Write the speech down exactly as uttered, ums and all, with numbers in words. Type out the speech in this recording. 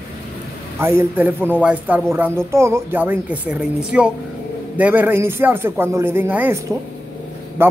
Ahí el teléfono va a estar borrando todo. Ya ven que se reinició. Debe reiniciarse cuando le den a esto.